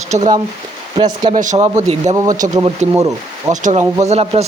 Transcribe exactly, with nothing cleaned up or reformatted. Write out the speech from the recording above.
Austagram press ক্লাবের সভাপতি দেবব্রত চক্রবর্তী মোরু, অষ্টগ্রাম উপজেলা প্রেস।